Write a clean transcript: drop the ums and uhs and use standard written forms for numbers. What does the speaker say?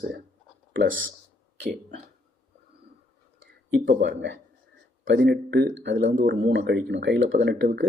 Plus K. இப்போ பாருங்கள், 18 அதில் வந்து ஒரு 3 கழிக்கணும். கையில் 18 இருக்குது.